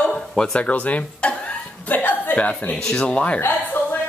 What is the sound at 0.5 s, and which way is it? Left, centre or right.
Speech, left.